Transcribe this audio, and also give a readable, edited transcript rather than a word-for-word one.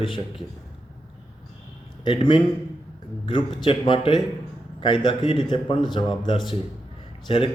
શકીએ. Admin group chat માટે કાયદાકીય રીતે પણ જવાબદાર છે. જ્યારે.